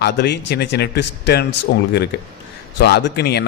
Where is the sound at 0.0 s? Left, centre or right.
Left.